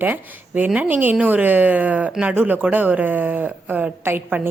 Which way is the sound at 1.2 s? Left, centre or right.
Right.